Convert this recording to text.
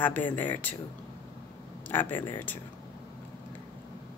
I've been there too. I've been there too.